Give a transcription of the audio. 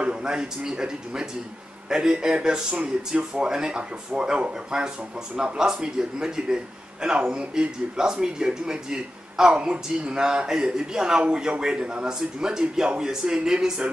Na yɛtumi de dwumadie yi ɛde ɛbɛsom yɛtiefoɔ ne ahwɛfoɔ ɛwɔ ɛkwan soronko so. Na Plus Media dwumadie bɛyi ɛna wɔn ɛredie. Plus Media dwumadie a wɔn di nyinaa ɛyɛ ebi a na wɔreyɛ wedding anaasɛ dwumadie bi a wɔyɛ sɛ naming ceremony.